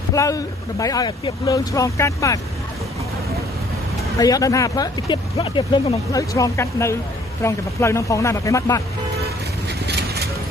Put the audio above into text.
ផ្លូវដើម្បីឲ្យអាទៀបភ្លើងឆ្លងកាត់បាទហើយអត់ដឹងថាផ្លូវទៀតផ្លូវអាទៀបភ្លើងក្នុងផ្លូវឆ្លងកាត់នៅត្រង់ចំណុចផ្លូវហ្នឹងផងដែរបាទប្រិយមិត្តបាទ។